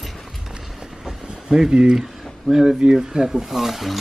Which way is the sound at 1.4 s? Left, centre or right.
Centre.